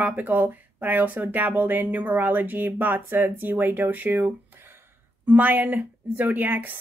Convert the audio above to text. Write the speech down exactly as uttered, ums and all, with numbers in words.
Tropical, but I also dabbled in numerology, Bazi, Ziwei Doshu, Mayan zodiacs.